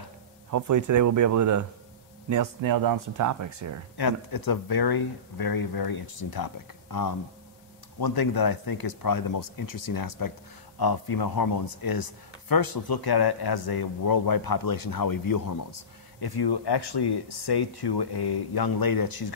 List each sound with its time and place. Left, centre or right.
0.5 s speech: right
3.9 s speech: left